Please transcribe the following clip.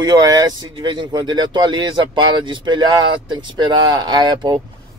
O iOS, de vez em quando ele atualiza, para de espelhar, tem que esperar a Apple.